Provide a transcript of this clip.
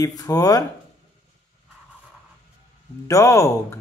D for dog.